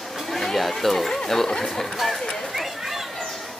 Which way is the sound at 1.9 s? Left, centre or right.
Centre.